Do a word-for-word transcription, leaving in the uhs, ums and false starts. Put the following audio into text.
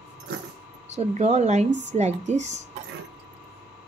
So draw lines like this.